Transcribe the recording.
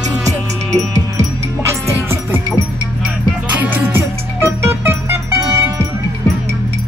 You trip. Stay tripping. Can't do trip.